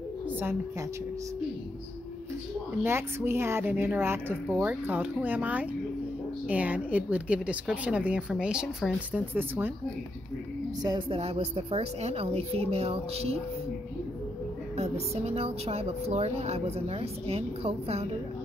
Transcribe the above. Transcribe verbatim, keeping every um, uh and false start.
Sun catchers. Next, we had an interactive board called Who Am I? And it would give a description of the information. For instance, this one says that I was the first and only female chief of the Seminole Tribe of Florida. I was a nurse and co-founder.